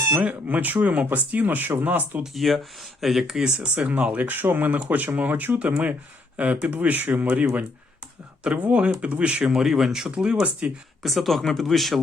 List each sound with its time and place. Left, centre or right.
0.2 s speech: right
1.5 s speech: right
2.2 s speech: centre
3.8 s speech: right
4.3 s speech: right
8.5 s speech: right
9.0 s speech: right
9.5 s speech: centre
10.6 s speech: right
11.0 s speech: centre